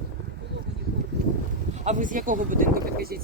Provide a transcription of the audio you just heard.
А ви з якого будинку, підкажіть?